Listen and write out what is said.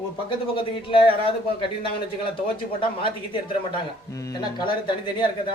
பக்கத்து பக்கத்து வீட்டில் யாராவது இப்போ கட்டியிருந்தாங்கன்னு வச்சுக்கலாம், துவைச்சு போட்டால் மாற்றி கீத்தி எடுத்துட மாட்டாங்க. ஏன்னா கலர் தனித்தனியாக இருக்கிறதுனால.